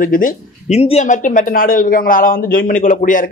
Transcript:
இருக்குது. இந்தியா மற்றும் மற்ற நாடுகள் இருக்கிறவங்களால வந்து ஜாயின் பண்ணிக்கொள்ளக்கூடிய இருக்கு.